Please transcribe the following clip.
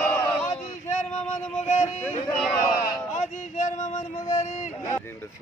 Haji Sher Muhammad Mugheri, Haji Sher Muhammad Mugheri.